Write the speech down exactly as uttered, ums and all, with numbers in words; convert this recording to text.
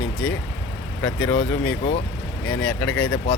నుంచి ప్రతిరోజు మీకు నేను ఎక్కడికైతే పో.